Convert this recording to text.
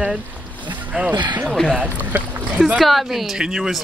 Oh, Who's got me? Continuous.